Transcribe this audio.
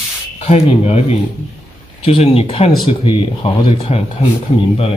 看一笔描一笔，就是你看的是可以好好的看，看明白了。